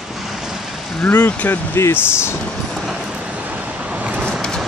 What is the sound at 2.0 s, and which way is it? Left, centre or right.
Speech, left.